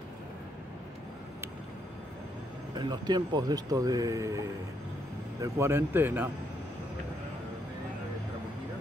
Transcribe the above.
En los tiempos de esto de cuarentena.